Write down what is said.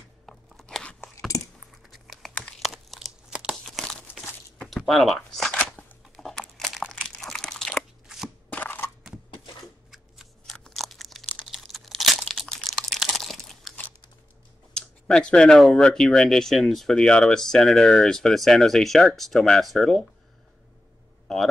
Final box. Max Véronneau rookie renditions for the Ottawa Senators. For the San Jose Sharks, Tomas Hertl. Auto.